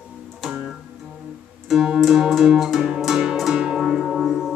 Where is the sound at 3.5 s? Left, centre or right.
Centre.